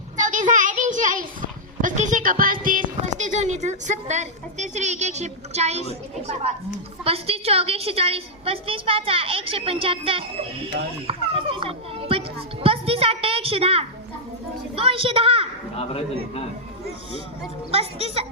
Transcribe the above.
34 10 340. 35 एका 35. 35 दोन्ही 70. 35 त्रिक 140. 35 चौक 140. 35 पाचा 175. 35 आठ 110. 210. घाबरायचं नाही. हां. 35.